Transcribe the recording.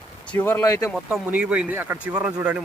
చివర్లో అయితే మొత్తం మునిగిపోయింది. అక్కడ చివరన చూడండి.